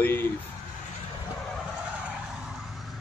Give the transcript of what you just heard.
Leave.